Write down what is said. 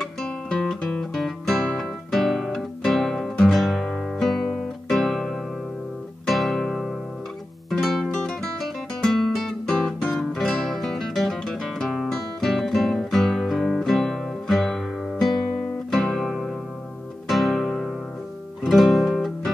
(no speech)